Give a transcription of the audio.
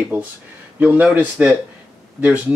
Cables. You'll notice that there's